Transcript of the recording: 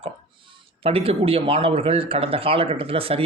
படிக்கக்கூடிய மாணவர்கள் கடந்த காலகட்டத்தில்.